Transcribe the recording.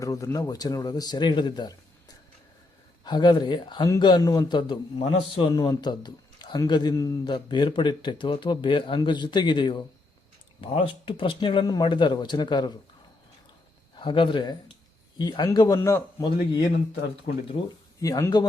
ಮಾಡಿರುವುದನ್ನು ವಚನದೊಳಗೆ ಸೆರೆ ಹಿಡಿದಿದ್ದಾರೆ. ಹಾಗಾದರೆ ಅಂಗ ಅನ್ನುವಂಥದ್ದು, ಮನಸ್ಸು ಅನ್ನುವಂಥದ್ದು ಅಂಗದಿಂದ ಬೇರ್ಪಡಿಟ್ಟೈತೋ ಅಥವಾ ಅಂಗ ಜೊತೆಗಿದೆಯೋ? ಬಹಳಷ್ಟು ಪ್ರಶ್ನೆಗಳನ್ನು ಮಾಡಿದ್ದಾರೆ ವಚನಕಾರರು. ಹಾಗಾದರೆ ಈ ಅಂಗವನ್ನು ಮೊದಲಿಗೆ ಏನಂತ ಅರ್ಥಕೊಂಡಿದ್ರು? ಈ ಅಂಗವನ್ನು.